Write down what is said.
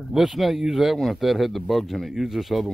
Let's not use that one if that had the bugs in it. Use this other one.